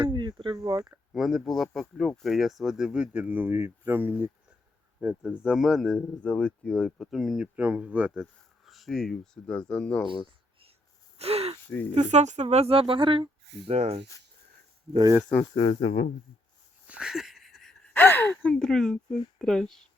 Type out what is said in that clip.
Привіт, рибак. У мене була покльовка, я з води видірнув, і прям мені это, за мене залетіло, і потім мені прям в шию сюди, за налос. В шию. Ти сам себе забагрив? Да. Да, я сам себе забагрив. Друзі, це треш.